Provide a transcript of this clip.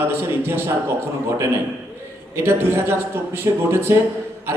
বাংলাদেশের ইতিহাসে আর কখনো ঘটে নাই। এটা 2024-এ ঘটেছে। আর